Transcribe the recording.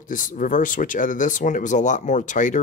This reverse switch out of this one, it was a lot more tighter.